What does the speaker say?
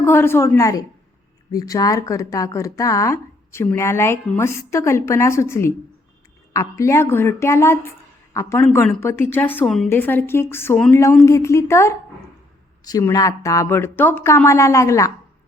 घर सोडणार आहे? विचार करता करता चिमण्याला एक मस्त कल्पना सुचली. आपल्या घरट्यालाच आपण गणपतीच्या सोंडेसारखी एक सोंड लावून घेतली तर? चिमणा ताबडतोब कामाला लागला.